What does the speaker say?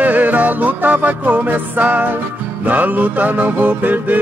A luta vai começar, na luta não vou perder.